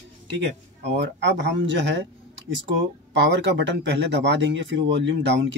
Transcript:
ठीक है। और अब हम जो है इसको पावर का बटन पहले दबा देंगे, फिर वॉल्यूम डाउन की।